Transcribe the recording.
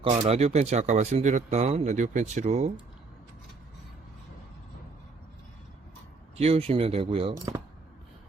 아까 라디오 펜치, 아까 말씀드렸던 라디오 펜치로 끼우시면 되고요.